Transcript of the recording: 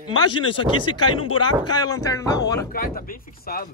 Imagina isso aqui, se cair num buraco, cai a lanterna na hora. Cai, tá bem fixado.